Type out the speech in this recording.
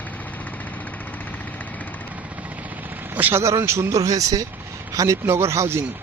অসাধারণ সুন্দর হয়েছে হানিফনগর হাউজিং।